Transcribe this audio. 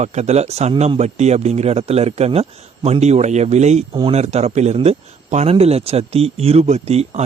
பக்கத்தில் சன்னம்பட்டி அப்படிங்கிற இடத்துல இருக்காங்க. வண்டியுடைய விலை ஓனர் தரப்பிலிருந்து 12,25,000.